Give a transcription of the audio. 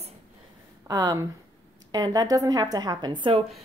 And that doesn't have to happen. So